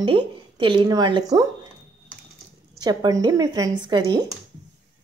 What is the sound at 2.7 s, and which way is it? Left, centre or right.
Speech, centre.